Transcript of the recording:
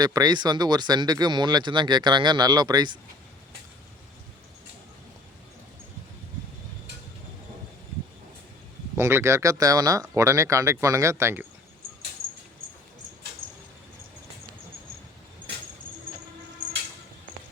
Price வந்து ஒரு சென்ட்டுக்கு 3 லட்சம் தான் கேட்குறாங்க. நல்ல ப்ரைஸ். உங்களுக்கு யாருக்கா தேவைன்னா உடனே காண்டாக்ட் பண்ணுங்கள். Thank you.